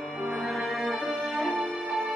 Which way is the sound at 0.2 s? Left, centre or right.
Centre.